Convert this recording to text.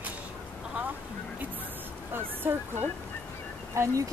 It's a circle, and you